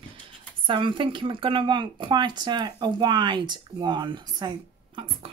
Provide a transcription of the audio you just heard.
So I'm thinking we're going to want quite a wide one. So that's